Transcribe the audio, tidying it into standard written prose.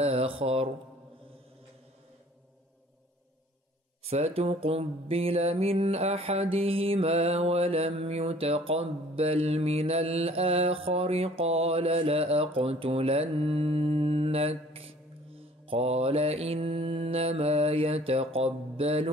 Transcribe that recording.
آخر. فتقبل من أحدهما ولم يتقبل من الآخر قال لأقتلنك. قال إنما يتقبل.